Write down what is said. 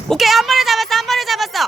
오케이, 한 번에 잡았어, 한 번에 잡았어.